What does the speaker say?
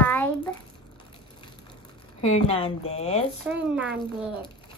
Hernandez. Hernandez.